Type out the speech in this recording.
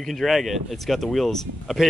You can drag it. It's got the wheels. I paid